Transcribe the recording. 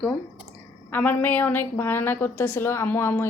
আমার মেয়ে অনেক বাহানা করতেছিল, আম্মু আম্মু।